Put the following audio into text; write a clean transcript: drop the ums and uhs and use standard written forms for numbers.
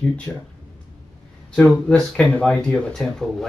Future. So this kind of idea of a temporal